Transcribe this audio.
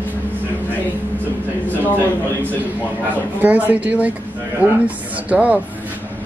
17. 17. 17. I didn't see the one. Guys, they do like all this stuff.